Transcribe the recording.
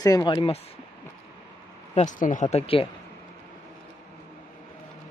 性もあります。ラストの畑。